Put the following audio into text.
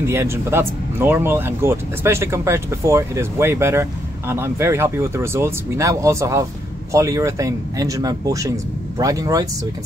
The engine, but that's normal and good, especially compared to before. It is way better, and I'm very happy with the results. We now also have polyurethane engine mount bushings bragging rights, so we can